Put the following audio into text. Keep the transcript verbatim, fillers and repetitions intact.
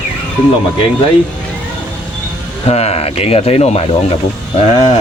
ซึ่งเรามาแกงใส่ ฮ่าแกงกระเทยหน่อไม้ดองครับผมอ่า